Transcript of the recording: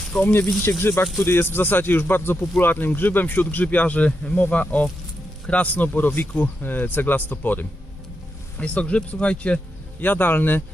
Koło mnie widzicie grzyba, który jest w zasadzie już bardzo popularnym grzybem wśród grzybiarzy. Mowa o krasnoborowiku ceglastoporym. Jest to grzyb, słuchajcie, jadalny.